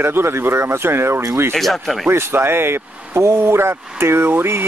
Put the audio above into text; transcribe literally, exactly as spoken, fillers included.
Letteratura di programmazione neurolinguistica. Esattamente. Questa è pura teoria.